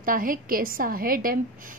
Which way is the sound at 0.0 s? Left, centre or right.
Right.